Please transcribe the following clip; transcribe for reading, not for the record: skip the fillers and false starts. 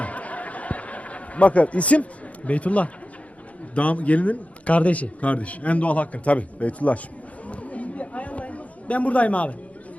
Bakın isim? Beytullah. Gelinin Kardeşi. kardeş. En doğal hakkın tabii Beytullah. Ben buradayım abi.